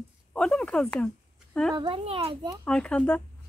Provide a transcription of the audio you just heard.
Orada mı kazacaksın? Ha? Baba nerede? Arkanda.